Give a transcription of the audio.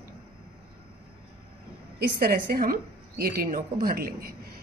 इस तरह से हम ये टिनों को भर लेंगे।